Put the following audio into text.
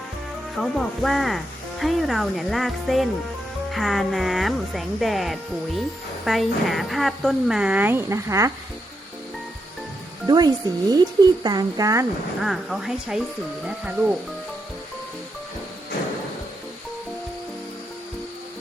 เขาบอกว่าให้เราเนี่ยลากเส้น พาน้ำแสงแดดปุ๋ย ไปหาภาพต้นไม้นะคะ ด้วยสีที่ต่างกันเขาให้ใช้สีนะคะลูก